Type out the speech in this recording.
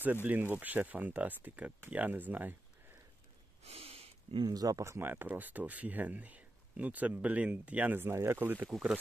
Це, блін, вообще фантастика. Я не знаю. Запах має просто офігенний. Ну це, блін, я не знаю, я коли таку красу.